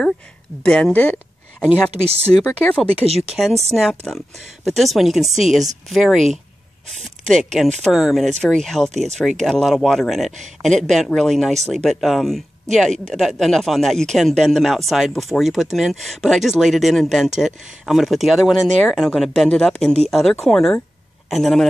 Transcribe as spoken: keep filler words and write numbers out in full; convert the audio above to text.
Bend it, and you have to be super careful because you can snap them. But this one you can see is very thick and firm, and it's very healthy. It's very got a lot of water in it, and it bent really nicely. But um, yeah, that, enough on that. You can bend them outside before you put them in, but I just laid it in and bent it. I'm gonna put the other one in there, and I'm gonna bend it up in the other corner, and then I'm gonna